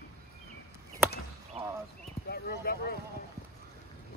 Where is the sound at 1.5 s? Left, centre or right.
Centre.